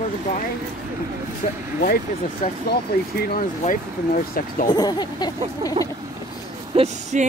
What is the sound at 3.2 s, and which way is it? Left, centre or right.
Speech, left.